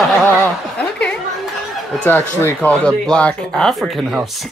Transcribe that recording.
Okay. It's actually called a black African house.